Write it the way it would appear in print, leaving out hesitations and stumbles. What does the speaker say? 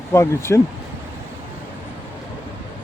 Yapmak için.